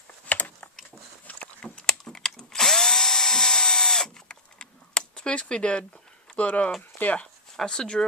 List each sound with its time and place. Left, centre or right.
0.3 s typing: left
1.6 s drill: centre
6.3 s speech: left
7.5 s speech: centre